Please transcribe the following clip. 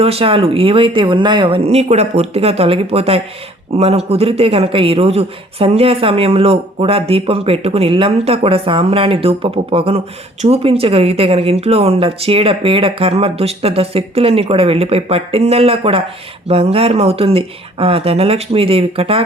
దోషాలు ఏవైతే ఉన్నాయో అవన్నీ కూడా పూర్తిగా తొలగిపోతాయి. మనం కుదిరితే కనుక ఈరోజు సంధ్యా సమయంలో కూడా దీపం పెట్టుకుని ఇల్లంతా కూడా సాంబ్రాణి ధూపపు పొగను చూపించగలిగితే కనుక ఇంట్లో ఉన్న చీడ పేడ కర్మ దుష్ట శక్తులన్నీ కూడా వెళ్ళిపోయి పట్టిందల్లా కూడా బంగారం అవుతుంది. ఆ ధనలక్ష్మీదేవి.